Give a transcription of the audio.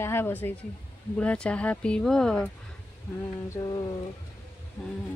ଚାହା ବସେଇଛି, ବୁଢ଼ା ଚାହା ପିଇବ। ଯେଉଁ।